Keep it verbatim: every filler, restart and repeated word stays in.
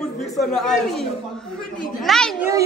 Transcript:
Nine.